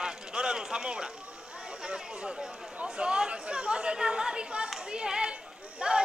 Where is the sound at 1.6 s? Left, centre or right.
Right.